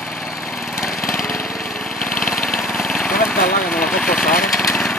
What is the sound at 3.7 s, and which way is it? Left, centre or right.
Engine, centre.